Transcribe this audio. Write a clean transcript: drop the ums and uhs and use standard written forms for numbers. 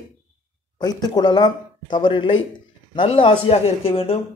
வைத்துக் கொள்ளலாம், தவறில்லை. நல்ல ஆசியாக இருக்க வேண்டும்.